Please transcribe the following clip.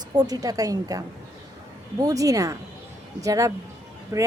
কোটি টাকা ইনকাম। বুঝি না যারা।